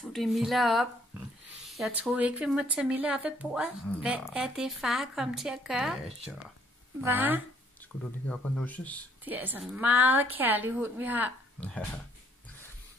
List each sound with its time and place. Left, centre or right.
0.1 s speech: centre